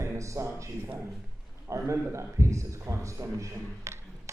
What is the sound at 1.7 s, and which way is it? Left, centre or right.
A man's voice, right.